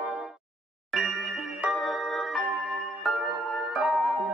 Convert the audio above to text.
(no speech)